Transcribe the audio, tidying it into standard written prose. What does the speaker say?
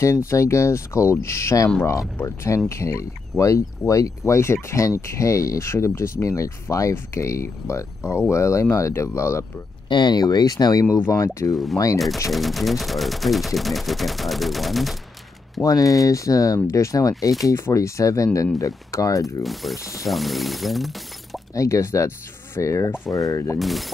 Tints, I guess, called Shamrock for 10k. Why is it 10k? It should have just been like 5k, but oh well, I'm not a developer. Anyways, now we move on to minor changes, or pretty significant other ones. One is, there's now an AK-47 in the guard room for some reason. I guess that's fair for the new